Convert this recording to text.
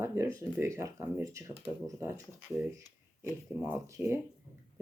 Görürsünüz, böyük arkan mir çıxıbdır burada. Çox böyük ehtimal ki.